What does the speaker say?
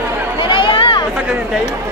Nerea! ¿Estás caliente ahí?